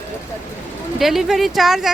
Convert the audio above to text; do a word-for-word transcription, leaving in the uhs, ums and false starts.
Delivery charge.